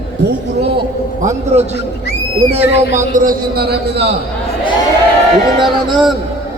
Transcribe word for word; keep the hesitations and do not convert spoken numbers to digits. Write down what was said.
복으로 만들어진, 은혜로 만들어진 나라입니다. 우리나라는.